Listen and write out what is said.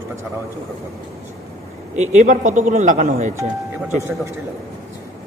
ছাড়া হয়েছে, ওটার কথা বলছি। এবার কতগুলো লাগানো হয়েছে? এবার 10টায় 10টাই লাগানো হয়েছে।